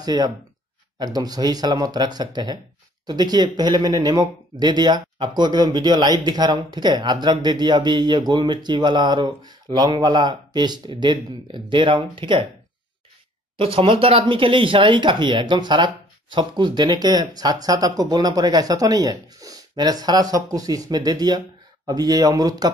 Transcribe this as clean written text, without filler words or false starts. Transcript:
से आप एकदम सही सलामत रख सकते हैं। तो देखिए पहले मैंने नमक दे दिया, आपको एकदम वीडियो लाइव दिखा रहा हूँ, ठीक है। अदरक दे दिया, अभी ये गोल मिर्ची वाला और लौंग वाला पेस्ट दे रहा हूँ, ठीक है। तो समझदार आदमी के लिए इशारा ही काफ़ी है, एकदम सारा सब कुछ देने के साथ साथ आपको बोलना पड़ेगा, ऐसा तो नहीं है। मैंने सारा सब कुछ इसमें दे दिया। अभी ये अमरूद का।